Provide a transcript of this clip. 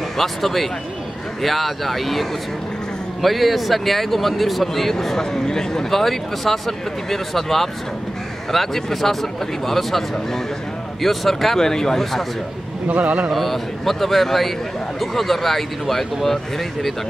वास्तवै यहाँ आज आइएको छ। मैले यसलाई न्यायको मन्दिर सम्झिएको छु। प्रहरी प्रशासनप्रति मेरो सद्भाव छ, राज्य प्रशासनप्रति भरोसा छ, यो सरकारप्रति भरोसा छ। म तपाईँहरूलाई दुःख गरेर आइदिनु भएको भए धेरै धेरै धन्यवाद।